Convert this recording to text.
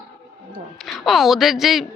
ও ওদের যে।